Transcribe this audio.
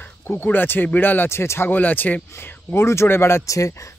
কুকুর আছে, বিড়াল আছে, ছাগল আছে, গরু চড়ে বেড়াচ্ছে।